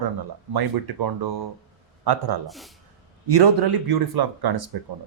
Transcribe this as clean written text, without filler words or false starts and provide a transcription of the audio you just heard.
ಅನ್ನಲ್ಲ, ಮೈ ಬಿಟ್ಟುಕೊಂಡು ಆ ಥರ ಅಲ್ಲ, ಇರೋದ್ರಲ್ಲಿ ಬ್ಯೂಟಿಫುಲ್ ಆಗಿ ಕಾಣಿಸ್ಬೇಕು ಅನ್ನೋದು.